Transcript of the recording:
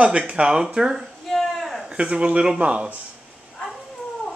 On the counter? Yes. Because of a little mouse. I don't know.